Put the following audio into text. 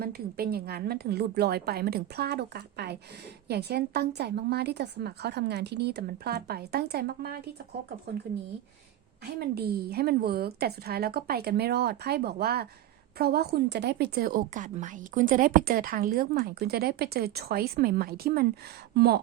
มันถึงเป็นอย่างนั้น มันถึงหลุดลอยไป มันถึงพลาดโอกาสไป อย่างเช่น ตั้งใจมากๆที่จะสมัครเข้าทำงานที่นี่แต่มันพลาดไป ตั้งใจมากๆที่จะคบกับคนคนนี้ ให้มันดีให้มัน work แต่สุดท้ายแล้วก็ไปกันไม่รอดไพ่บอกว่า เพราะว่าคุณจะได้ไปเจอโอกาสใหม่ คุณจะได้ไปเจอทางเลือกใหม่ คุณจะได้ไปเจอ choice ใหม่ ๆ ที่มันเหมาะ